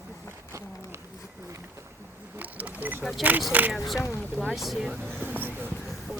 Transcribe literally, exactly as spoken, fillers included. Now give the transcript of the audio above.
Навчаюся я в сьомому класі.